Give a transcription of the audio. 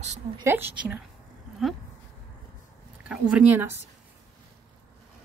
Že, čičina? Taká uvrnená si.